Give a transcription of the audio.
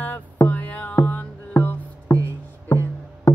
Feuer und Luft, ich bin.